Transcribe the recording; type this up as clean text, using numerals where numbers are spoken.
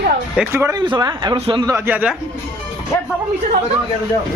একটু করে নিবি সবাই, এখন সুশান্ত তো বাকি আছে।